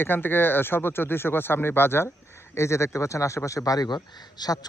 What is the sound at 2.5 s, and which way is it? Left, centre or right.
Speech, left.